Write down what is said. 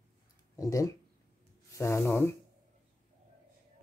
And then fan on.